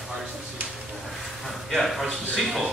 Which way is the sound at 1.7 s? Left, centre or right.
Centre.